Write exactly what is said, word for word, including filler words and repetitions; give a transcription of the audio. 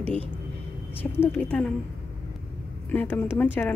Siap untuk ditanam. Nah teman-teman, cara